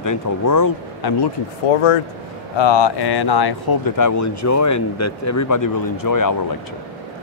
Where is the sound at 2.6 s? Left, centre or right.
Left.